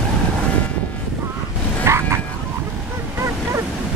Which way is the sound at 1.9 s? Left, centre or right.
Right.